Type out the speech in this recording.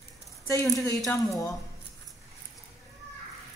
再用这个一张膜。